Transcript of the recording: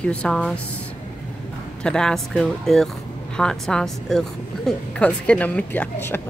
Sauce, Tabasco, ugh, hot sauce, ugh, cose che non mi piacciono.